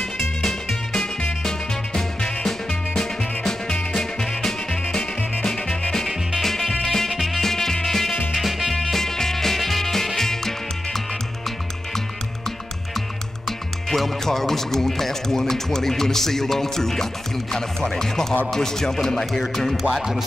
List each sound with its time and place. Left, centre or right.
0.0 s music: centre
6.0 s music: centre
8.3 s music: centre
9.0 s music: centre
13.5 s speech: centre
19.9 s speech: centre